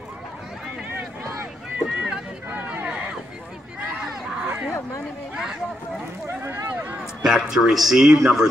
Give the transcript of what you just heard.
Back to receive, number